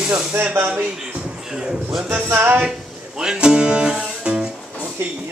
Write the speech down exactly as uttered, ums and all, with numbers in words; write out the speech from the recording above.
You know, Stand By Me? Yeah. When the night. When Okay.